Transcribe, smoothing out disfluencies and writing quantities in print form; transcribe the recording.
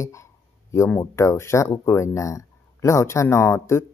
Yuav mus rau sab Ukraina. Lub hauv tshaj no twb.